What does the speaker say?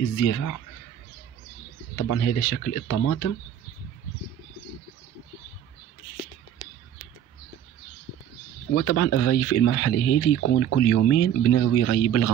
الزراعة. طبعا هذا شكل الطماطم. وطبعا الري في المرحلة هذه يكون كل يومين بنروي ري بالغمر.